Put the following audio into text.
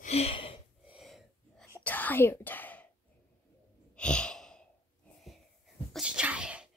I'm tired. Let's try.